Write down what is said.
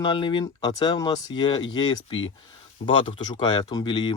Він, а це у нас є ESP. Багато хто шукає автомобілі.